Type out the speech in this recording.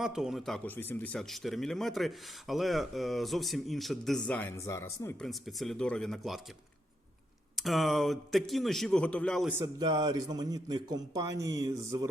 Вони також 84 мм, але зовсім інший дизайн зараз. Ну і, в принципі, целідорові накладки. Такі ножі виготовлялися для різноманітних компаній з